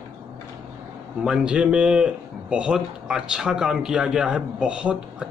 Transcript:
मंझे में बहुत अच्छा काम किया गया है, बहुत।